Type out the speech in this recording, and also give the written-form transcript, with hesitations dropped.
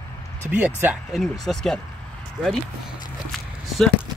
To be exact. Anyways, let's get it. Ready? Set.